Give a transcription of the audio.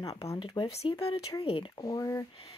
Not bonded with, see about a trade, or